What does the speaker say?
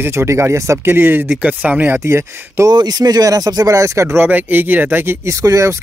से छोटी गाड़ियाँ, सबके लिए दिक्कत सामने आती है। तो इसमें जो है ना सबसे बड़ा इसका ड्रॉबैक एक ही रहता है कि इसको जो है।